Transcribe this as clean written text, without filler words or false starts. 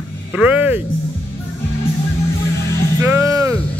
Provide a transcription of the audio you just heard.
3, 2.